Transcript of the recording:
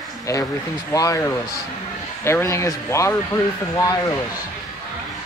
Everything's wireless. Everything is waterproof and wireless.